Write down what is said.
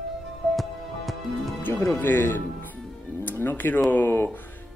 Yo creo que no quiero.